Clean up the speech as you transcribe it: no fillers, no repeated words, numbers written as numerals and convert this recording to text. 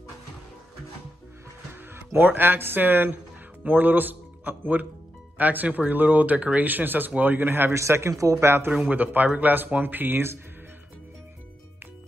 More accent, more little wood accent for your little decorations as well. You're gonna have your second full bathroom with a fiberglass one piece.